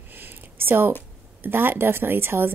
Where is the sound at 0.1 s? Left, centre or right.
Right.